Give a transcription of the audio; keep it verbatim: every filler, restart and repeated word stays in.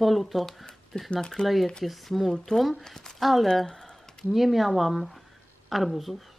Polu to tych naklejek jest multum, ale nie miałam arbuzów.